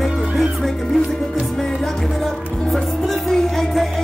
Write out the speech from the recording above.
Making beats, making music with this man. Y'all give it up for Spliffy, aka.